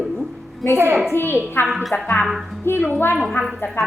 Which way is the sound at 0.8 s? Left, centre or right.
Right.